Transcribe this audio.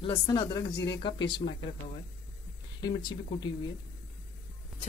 लहसुन अदरक जीरे का पेस्ट बना के रखा हुआ है, हरी मिर्ची भी कूटी हुई है।